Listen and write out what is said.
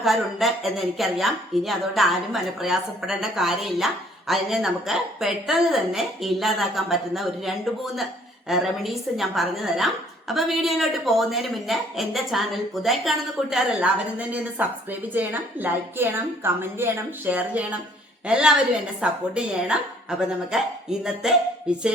ആൾക്കാരുണ്ട് എന്ന് എനിക്കറിയാം. ഇനി അതുകൊണ്ട് ആരും മനപ്രയാസപ്പെടേണ്ട കാര്യമില്ല. അതിനെ നമുക്ക് പെട്ടെന്ന് തന്നെ ഇല്ലാതാക്കാൻ പറ്റുന്ന ഒരു 2-3 റെമഡീസ് ഞാൻ പറഞ്ഞു തരാം. അപ്പൊ വീഡിയോയിലോട്ട് പോകുന്നതിന് മുന്നേ എന്റെ ചാനൽ പുതിയ കാണുന്ന കൂട്ടുകാരെല്ലാവരും തന്നെ ഒന്ന് സബ്സ്ക്രൈബ് ചെയ്യണം, ലൈക്ക് ചെയ്യണം, കമന്റ് ചെയ്യണം, ഷെയർ ചെയ്യണം, എല്ലാവരും എന്നെ സപ്പോർട്ട് ചെയ്യണം. അപ്പൊ നമുക്ക് ഇന്നത്തെ വിശേഷം.